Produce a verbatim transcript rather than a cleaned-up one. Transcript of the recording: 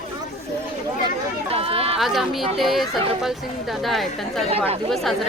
आज आम्ही इथे सत्रपाल सिंग दादा आहेत, त्यांचा आज वाढदिवस साजरा.